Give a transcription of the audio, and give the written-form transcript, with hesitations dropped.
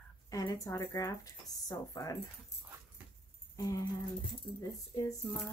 And it's autographed. So fun. And this is my